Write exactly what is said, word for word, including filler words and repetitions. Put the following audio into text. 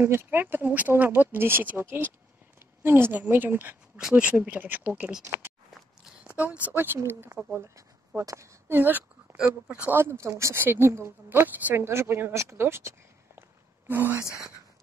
Не успеваем, потому что он работает до десяти, окей? Ну, не знаю, мы идем в круглосуточную пятерочку, окей. На улице очень миленькая погода. Вот. Ну, немножко как бы прохладно, потому что все дни был там дождь. Сегодня тоже был немножко дождь. Вот.